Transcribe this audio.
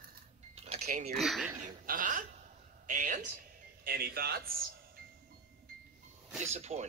I came here to meet you. Uh-huh. And? Any thoughts? Disappointed.